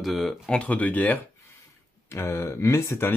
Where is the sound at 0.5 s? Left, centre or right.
Left.